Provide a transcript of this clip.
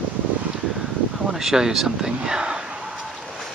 I want to show you something.